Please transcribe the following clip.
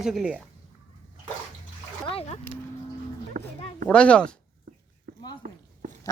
কি লিগা? ওড়াইছস?